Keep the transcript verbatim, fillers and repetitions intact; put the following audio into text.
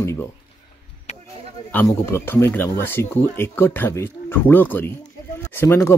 ଶୁଣିବ। ଆମକୁ ପ୍ରଥମେ ଗ୍ରାମବାସୀଙ୍କୁ ଏକଠାବେ ଠୁଳ କରି ସେମାନଙ୍କ।